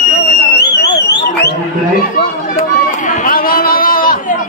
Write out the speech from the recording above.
Third right.